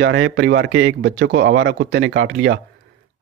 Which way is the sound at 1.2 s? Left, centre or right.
Right.